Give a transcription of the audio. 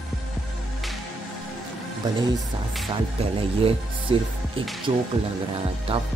भले ही 7 साल पहले ये सिर्फ एक जोक लग रहा था।